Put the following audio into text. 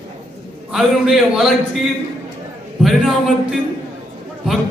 அதனுடைய வளர்ச்சியின் பரிணாமத்தின்.